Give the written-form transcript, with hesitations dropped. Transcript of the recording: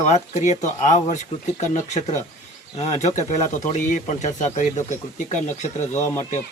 વાત કરીએ તો આ વર્ષ કૃતિકા નક્ષત્ર, જો કે પહેલાં તો થોડી એ પણ ચર્ચા કરી દઉં કે કૃતિકા નક્ષત્ર જોવા માટે.